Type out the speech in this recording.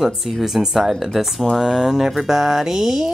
Let's see who's inside this one, everybody.